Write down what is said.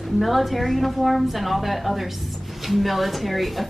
Military uniforms and all that other military.